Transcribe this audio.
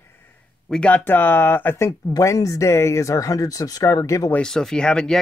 We got, I think Wednesday is our 100 subscriber giveaway, so if you haven't yet,